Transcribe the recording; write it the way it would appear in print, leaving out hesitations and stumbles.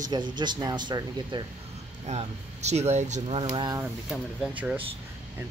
These guys are just now starting to get their sea legs and run around and become adventurous and